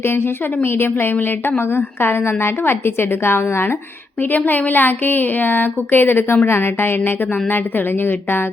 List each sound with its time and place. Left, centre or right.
0.0 s a woman's voice: left
4.2 s a woman's voice: left